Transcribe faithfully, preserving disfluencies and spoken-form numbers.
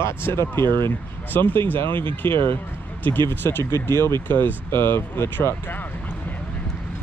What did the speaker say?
Lot set up here, and some things I don't even care to give it such a good deal because of the truck.